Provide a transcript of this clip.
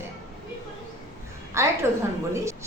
আরেকটা উদাহরণ বলি।